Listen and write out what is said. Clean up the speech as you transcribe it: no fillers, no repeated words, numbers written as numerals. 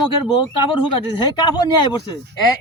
মুখের বউ কাপড় হুকাইতেছে, হে কাপড় নিয়ে আই পড়ছে।